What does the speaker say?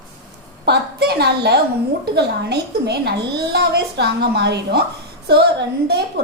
10 நாளில் உங்கள் மூட்டுகள் அனைத்துமே நல்லாவே ஸ்ட்ராங்காக மாறிடும். ஸோ ரெண்டே.